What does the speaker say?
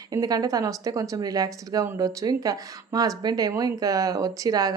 ఎందుకంటే తను వస్తే కొంచెం రిలాక్స్డ్గా ఉండొచ్చు. ఇంకా మా హస్బెండ్ ఏమో ఇంకా వచ్చి రాగా.